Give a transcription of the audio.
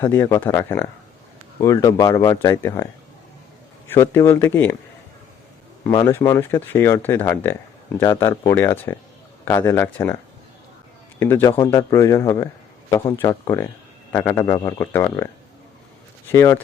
দিয়ে কথা রাখে না, উল্টো বারবার চাইতে হয়। সত্যি বলতে কি, মানুষ মানুষকে সেই অর্থেই ধার দেয় যা তার পড়ে আছে, কাজে লাগছে না, কিন্তু যখন তার প্রয়োজন হবে তখন চট করে টাকাটা ব্যবহার করতে পারবে। সেই অর্থে।